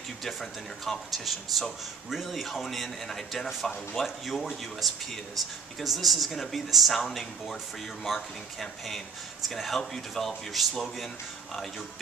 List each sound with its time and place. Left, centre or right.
0.2 s speech: centre